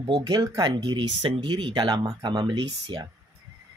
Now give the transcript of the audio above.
Bogelkan diri sendiri dalam Mahkamah Malaysia.